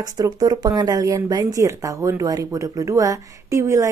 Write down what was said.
Struktur pengendalian banjir tahun 2022 di wilayah.